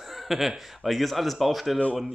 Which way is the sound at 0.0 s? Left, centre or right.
Centre.